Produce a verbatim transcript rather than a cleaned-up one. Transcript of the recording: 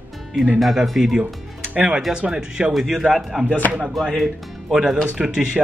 in another video. Anyway, I just wanted to share with you that I'm just gonna go ahead, order those two t-shirts.